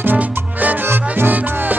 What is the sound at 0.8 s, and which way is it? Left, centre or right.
Music, right.